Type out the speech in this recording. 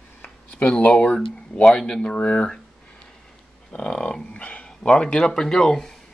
It's been lowered, widened in the rear. A lot of get up and go.